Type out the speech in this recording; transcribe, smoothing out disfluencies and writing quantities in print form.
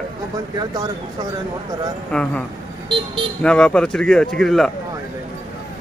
ಬಂದು ಕೇಳ್ತಾವ್ರೆ, ಕುಡ್ಸವ್ರೆ, ನೋಡ್ತಾರೆ. ಹಾಂ ಹಾಂ, ನಾವು ವ್ಯಾಪಾರ ಚಿಗಿರಿಲ್ಲ. ಹಾಂ, ಇಲ್ಲ ಇಲ್ಲ.